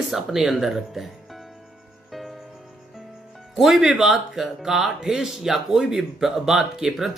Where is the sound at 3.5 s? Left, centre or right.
Centre.